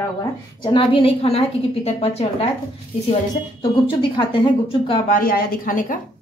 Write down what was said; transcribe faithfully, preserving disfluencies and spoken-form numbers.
हुआ है। चना भी नहीं खाना है क्योंकि पितर पक्ष चल रहा है, तो इसी वजह से। तो गुपचुप दिखाते हैं, गुपचुप का बारी आया दिखाने का।